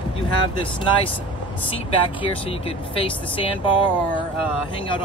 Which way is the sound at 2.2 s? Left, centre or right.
Centre.